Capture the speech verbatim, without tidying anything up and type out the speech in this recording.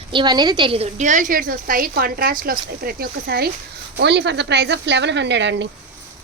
ఇవనేది తెలీదు. Dual shades వస్తాయి, కాంట్రాస్ట్లు వస్తాయి ప్రతి ఒక్కసారి. Only for the price of eleven hundred అండి.